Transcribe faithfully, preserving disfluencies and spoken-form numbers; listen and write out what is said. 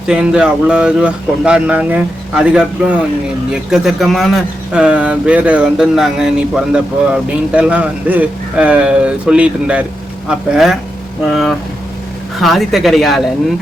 சேர்ந்து அவ்வளோ இதுவாக கொண்டாடினாங்க. அதுக்கப்புறம் எக்கச்சக்கமான பேர் வந்திருந்தாங்க நீ பிறந்தப்போ அப்படின்ட்டெல்லாம் வந்து சொல்லிட்டு இருந்தார். அப்போ ஆதித்த கரிகாலன்.